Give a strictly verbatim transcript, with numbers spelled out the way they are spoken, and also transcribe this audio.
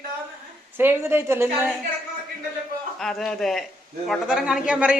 Save the date അല്ലേ ഇന്ന്? അതെ അതെ, പൊട്ടത്തരം കാണിക്കാൻ പറയും.